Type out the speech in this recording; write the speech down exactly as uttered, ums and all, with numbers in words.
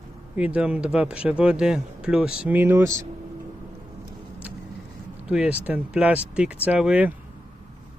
Idą dwa przewody, plus, minus. Tu jest ten plastik cały.